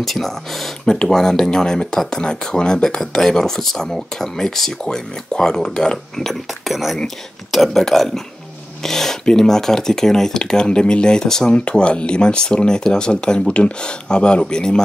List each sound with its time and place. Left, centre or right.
0.0 s speech: centre
4.8 s speech: left
6.6 s speech: centre
11.7 s speech: left